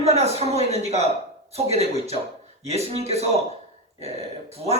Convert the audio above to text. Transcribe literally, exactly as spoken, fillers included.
얼마나 사모했는지가 소개되고 있죠. 예수님께서 부활.